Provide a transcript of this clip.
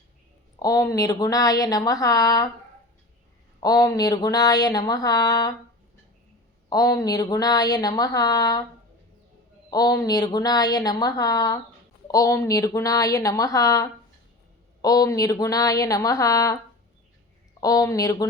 ॐ निर्गुणाय नमः. ॐ निर्गुणाय नमः. ॐ निर्गुणाय नमः. ॐ निर्गुणाय नमः. ॐ निर्गुणाय नमः. ॐ निर्गुणाय नमः. ॐ निर्गुण.